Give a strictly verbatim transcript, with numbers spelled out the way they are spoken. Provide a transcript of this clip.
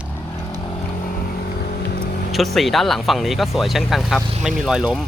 ชุดสีด้านหลังฝั่งนี้ก็สวยเช่นกันครับ ไม่มีรอยล้ม